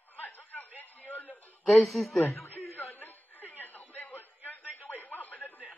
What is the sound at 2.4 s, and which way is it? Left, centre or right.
Chuckle, left.